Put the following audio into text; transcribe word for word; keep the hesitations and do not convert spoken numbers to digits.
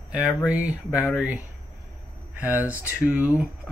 Every battery has two.